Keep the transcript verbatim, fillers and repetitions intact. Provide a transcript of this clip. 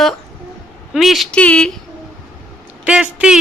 মিষ্টি, টেস্টি।